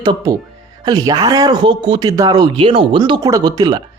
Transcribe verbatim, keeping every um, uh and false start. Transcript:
ತಪ್ಪು. ಅಲ್ಲಿ ಯಾರ್ಯಾರು ಹೋಗಿ ಕೂತಿದ್ದಾರೋ ಏನೋ ಒಂದು ಕೂಡ ಗೊತ್ತಿಲ್ಲ.